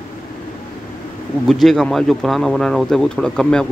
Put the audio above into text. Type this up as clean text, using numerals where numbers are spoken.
गुज्जे का माल जो पुराना पुराना होता है वो थोड़ा कम में आपको।